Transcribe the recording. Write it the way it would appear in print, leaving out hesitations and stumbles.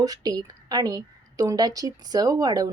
पौष्टिक आणि तोंडाची चव वाढवणारे.